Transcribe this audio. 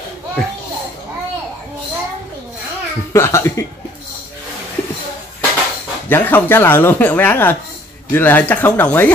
Vẫn không trả lời luôn mấy án ơi. Vậy là chắc không đồng ý.